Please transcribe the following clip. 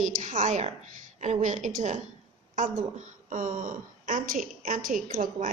Higher, and when it anti-clockwise.